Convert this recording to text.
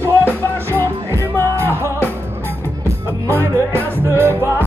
War schon immer meine erste Wahl.